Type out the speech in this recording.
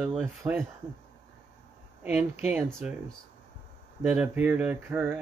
Live with, and cancers that appear to occur.